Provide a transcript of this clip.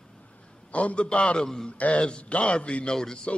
On the bottom, as Garvey noted so